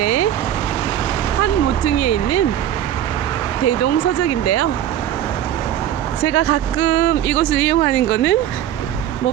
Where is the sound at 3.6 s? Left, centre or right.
Left.